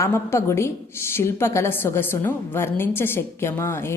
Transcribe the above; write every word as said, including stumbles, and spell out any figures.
రామప్ప గుడి శిల్పకళ సొగసును వర్ణించ శక్యమా?